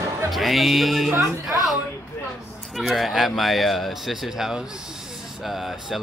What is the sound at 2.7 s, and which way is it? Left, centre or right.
Speech, centre.